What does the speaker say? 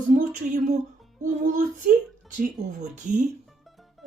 Змочуємо у молоці чи у воді.